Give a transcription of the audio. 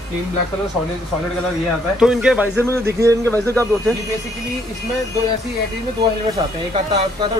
Clean black colour, solid colour ये आता है। तो इनके वाइजर में जो दिख रही है, इनके वाइजर क्या होते हैं? ये बेसिकली इसमें दो ऐसी एटीन में दो हेलमेट्स आते हैं, एक आता है आपका।